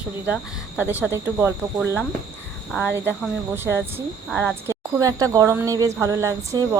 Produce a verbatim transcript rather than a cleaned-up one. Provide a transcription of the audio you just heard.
শাশুড়িরা, তাদের সাথে একটু গল্প করলাম। আর এই দেখো আমি বসে আছি। আর আজকে খুব একটা গরম নেই, বেশ ভালো লাগছে।